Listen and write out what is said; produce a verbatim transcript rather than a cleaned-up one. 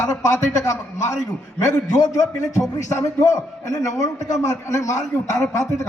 તારે પાંત્રીસ ટકા મારી ગયું. મેં કીધું, જો જો, પેલી છોકરી સામે જો, એને નવ્વાણું ટકા માર્ક અને મારી ગયું, તારે પાંત્રીસ ટકા.